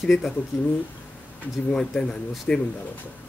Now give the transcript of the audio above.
切れた時に自分は一体何をしてるんだろうと。